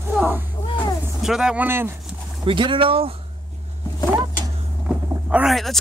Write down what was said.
Where? Throw that one in. We get it all? Yep. All right, let's